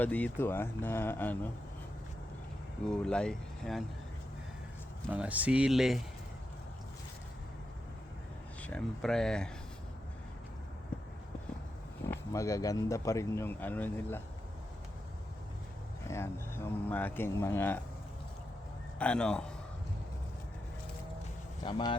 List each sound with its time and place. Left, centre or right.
0.0 s speech: centre
2.9 s speech: centre
5.1 s speech: centre
8.6 s speech: centre
12.0 s speech: centre
16.0 s speech: centre
18.9 s speech: centre
21.6 s speech: centre